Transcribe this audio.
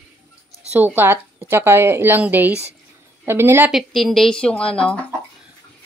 Sukat, at saka ilang days. Sabi nila 15 days yung ano.